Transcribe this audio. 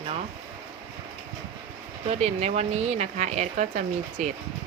เนาะ ตัวเด่นในวันนี้นะคะแอดก็จะมี7